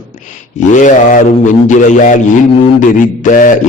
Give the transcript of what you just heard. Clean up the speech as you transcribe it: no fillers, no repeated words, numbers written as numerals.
ஏ ஆறும் வெஞ்சிலையால் ஈல் மூன்றெரித்த.